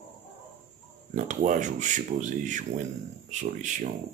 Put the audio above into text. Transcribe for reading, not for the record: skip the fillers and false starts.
Nan 3 jou ou sipoze jwenn solisyon ou.